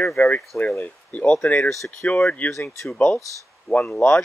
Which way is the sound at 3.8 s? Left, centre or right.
Centre.